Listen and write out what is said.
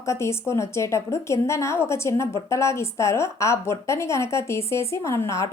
తీసుకొని వచ్చేటప్పుడు కిందన ఒక చిన్న బుట్టలాగా ఇస్తారు. ఆ బుట్టని కనుక తీసేసి మనం నాటు.